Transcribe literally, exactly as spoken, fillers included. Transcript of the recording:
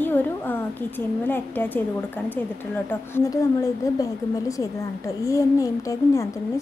ഈ ഒരു key chain മേലെ അറ്റാച്ച് ചെയ്ത് കൊടുക്കുകയാണ് ചെയ്തിട്ടുള്ളത് കേട്ടോ. എന്നിട്ട് നമ്മളിത് ബാഗ് മേലെ ചെയ്തതാണ് കേട്ടോ. ഈ ഒരു നെയിം ടാഗും ഞാൻ തന്നെ.